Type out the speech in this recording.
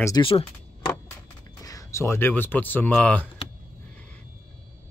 Transducer. So all I did was put some